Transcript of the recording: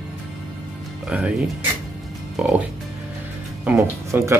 Ahí. Uy. Vamos, son